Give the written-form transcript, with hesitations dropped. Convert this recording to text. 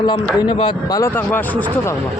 ধন্যবাদ, ভালো থাকবা, সুস্থ থাকবা।